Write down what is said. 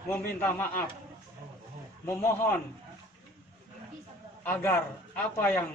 Meminta maaf, memohon agar apa yang